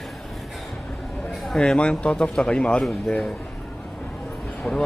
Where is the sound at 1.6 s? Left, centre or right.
Centre.